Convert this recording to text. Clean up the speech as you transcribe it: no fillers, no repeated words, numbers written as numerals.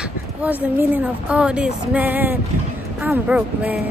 What's the meaning of all this, man? I'm broke, man.